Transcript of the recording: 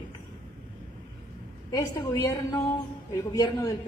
Este gobierno, el gobierno del